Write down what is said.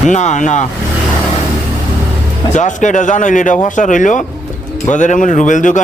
না না, আজকে এটা জানাইলে এটা ভরসা রইল গজারের মধ্যে রুবেল দোকান।